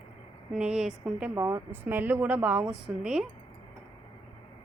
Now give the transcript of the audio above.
నెయ్యి వేసుకుంటే స్మెల్ కూడా బాగొస్తుంది.